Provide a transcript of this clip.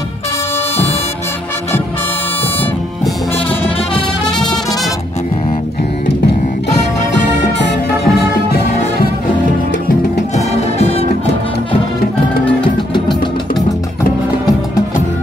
(no speech)